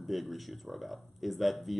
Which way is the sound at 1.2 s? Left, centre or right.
Centre.